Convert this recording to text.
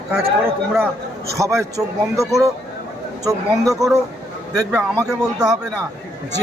কাজ করো, তোমরা সবাই চোখ বন্ধ করো, চোখ বন্ধ করো, দেখবে আমাকে বলতে হবে না। যে।